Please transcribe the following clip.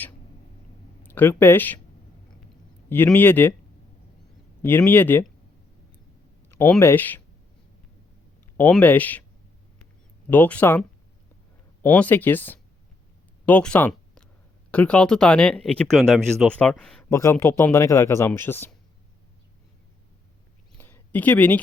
45, 27, 27, 15, 15, 90, 18, 90. 46 tane ekip göndermişiz dostlar. Bakalım toplamda ne kadar kazanmışız.